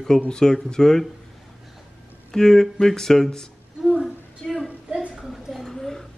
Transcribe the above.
A couple seconds, right? Yeah, makes sense. 1, 2, that's a cool time, right?